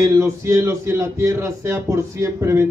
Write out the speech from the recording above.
En los cielos y en la tierra sea por siempre bendito.